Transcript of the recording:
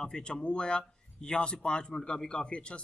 काफ़ी अच्छा मूव आया, यहाँ से 5 मिनट का भी काफ़ी अच्छा।